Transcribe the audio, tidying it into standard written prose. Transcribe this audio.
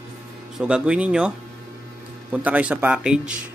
So gagawin niyo, punta kayo sa package.